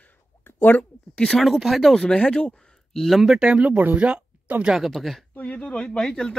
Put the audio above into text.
और किसान को फायदा उसमें है जो लंबे टाइम लो बढ़ो जा तब जाके पके। तो ये तो रोहित भाई चलता।